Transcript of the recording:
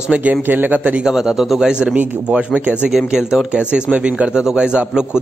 उसमें गेम खेलने का तरीका बताता हूँ। तो guys rummy wash में कैसे गेम खेलते हैं और कैसे इसमें विन करते हैं, तो गाइस आप लोग खुद।